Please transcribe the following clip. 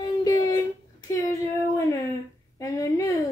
Ding ding! Here's your winner and the new.